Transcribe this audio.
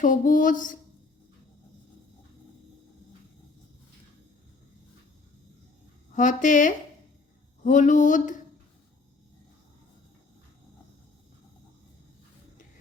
সবুজ, হতে হলুদ।